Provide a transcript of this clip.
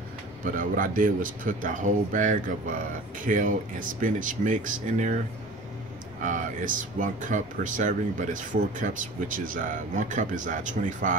But what I did was put the whole bag of kale and spinach mix in there. It's 1 cup per serving, but it's 4 cups, which is 1 cup is 25.